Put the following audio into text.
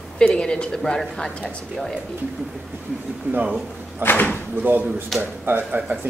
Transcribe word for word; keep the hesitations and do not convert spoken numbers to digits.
Fitting it into the broader context of the O I B? No, I, with all due respect, I, I, I think.